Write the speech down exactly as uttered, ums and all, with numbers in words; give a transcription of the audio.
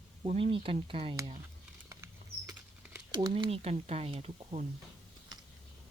อุ้ยไม่มีกรรไกรอ่ะ อุ้ยไม่มีกรรไกรอ่ะทุกคน